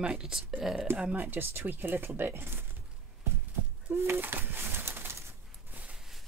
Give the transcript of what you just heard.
I might just tweak a little bit.